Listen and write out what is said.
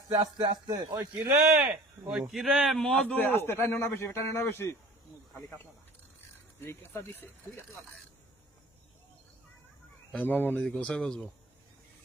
আস্তে আস্তে আস্তে। ওই কিরে, ওই কিরে মধু। আস্তে আস্তে, টাইনো না বেশি, টাইনো না বেশি। খালি কাতলা না। এই কাতলা দিছে, খালি কাতলা না। হ্যাঁ মামন, এদিকে গোসাই বাজবো।